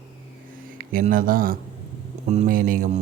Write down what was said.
என்ன தான் உண்மையை நீங்கள்.